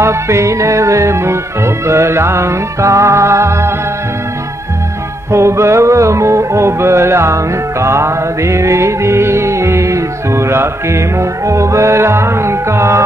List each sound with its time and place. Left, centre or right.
0.0 s music: right
5.3 s music: right